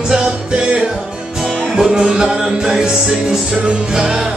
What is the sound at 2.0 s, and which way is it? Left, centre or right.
Music, centre.